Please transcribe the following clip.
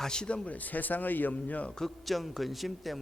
아시던 분이에요. 세상의 염려, 걱정, 근심 때문에.